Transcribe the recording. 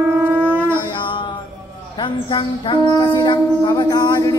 ठं ठं ठं कशिरं भवतारिणि।